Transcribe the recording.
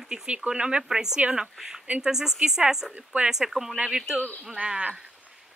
Mortifico, no me presiono. Entonces quizás puede ser como una virtud, una